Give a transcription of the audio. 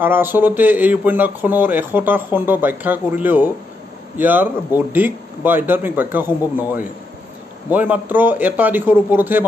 আৰু আচলতে এই উপন্যাসখনৰ 100টা খণ্ড ব্যাখ্যা কৰিলেও ইয়াৰ বৌদ্ধিক বা আধ্যাত্মিক ব্যাখ্যা সম্ভৱ নহয়। মই মাত্ৰ এটা দিশৰ ওপৰতহে।